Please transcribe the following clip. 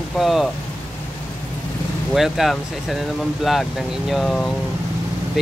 Po. Welcome sa isa na naman vlog ng inyong